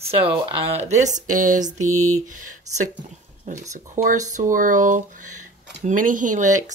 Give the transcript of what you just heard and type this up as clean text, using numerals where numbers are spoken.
So this is the Sakura Swirl Mini Helix.